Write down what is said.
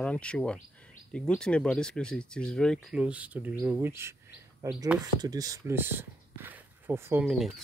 Around Chiwa. The good thing about this place is it is very close to the road, which I drove to this place for 4 minutes.